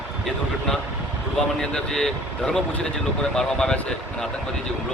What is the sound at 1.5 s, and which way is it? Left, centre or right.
Speech, centre.